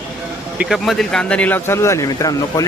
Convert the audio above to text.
पिकअपमधील कांदा निलाव चालू झाले मित्रांनो. क्वालिटी.